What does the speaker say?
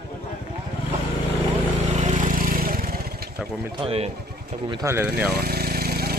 တၢ်ကိးမံထီၣ်န့ၣ် တၢ်ကိးမံထီၣ်လဲၤတန့ၢ်အီၤဘၣ်.